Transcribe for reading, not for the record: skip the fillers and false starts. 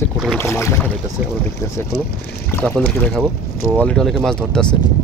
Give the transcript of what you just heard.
কোটার ভিতরে মাছ দেখা যাইতেছে, আমরা দেখতে আছি এখনো। তো আপনাদেরকে দেখাবো। তো অলরেডি অনেকে মাছ ধরতেছে।